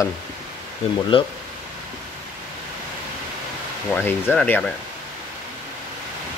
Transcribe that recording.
Lên một lớp. Ngoại hình rất là đẹp đấy.